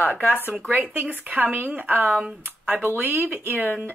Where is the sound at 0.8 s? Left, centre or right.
Right.